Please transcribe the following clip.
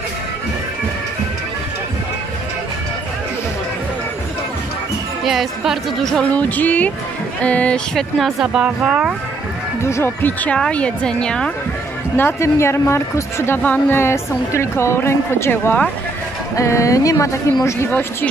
Jest bardzo dużo ludzi, świetna zabawa, dużo picia, jedzenia. Na tym jarmarku sprzedawane są tylko rękodzieła. Nie ma takiej możliwości,